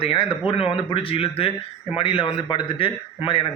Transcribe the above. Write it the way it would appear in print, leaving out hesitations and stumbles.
பார்த்தீங்கன்னா இந்த பூர்ணிமா வந்து பிடிச்சி இழுத்து மடியில் வந்து படுத்துட்டு இந்த மாதிரி எனக்கு.